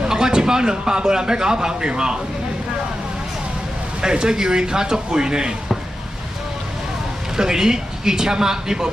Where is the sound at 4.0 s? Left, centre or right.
Centre.